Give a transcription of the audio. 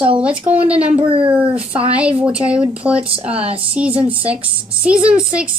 So let's go into number 5, which I would put Season 6. Season 6.